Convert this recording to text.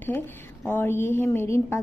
है और ये है मेड इन।